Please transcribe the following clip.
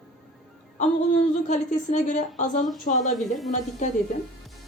Ama ununuzun kalitesine göre azalıp çoğalabilir. Buna dikkat edin.